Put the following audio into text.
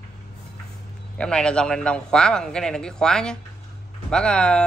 Em này là dòng này dòng khóa bằng cái này là cái khóa nhé. Bác.